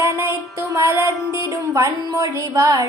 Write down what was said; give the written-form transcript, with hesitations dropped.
அனைத்து மலர்ந்திடும் வன்மொழி.